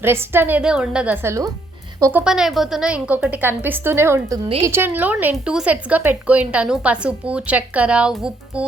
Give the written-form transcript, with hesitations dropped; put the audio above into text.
Rest అనేదే ఉండదు అసలు. ఒక పని అయిపోతున్నా ఇంకొకటి కనిపిస్తూనే ఉంటుంది. కిచెన్లో నేను 2 సెట్స్గా పెట్టుకుంటాను. పసుపు, చక్కెర, ఉప్పు.